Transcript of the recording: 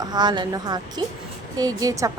ಹಾಲನ್ನು ಹಾಕಿ ಹೇಗೆ.